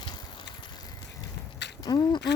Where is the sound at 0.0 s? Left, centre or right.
Left.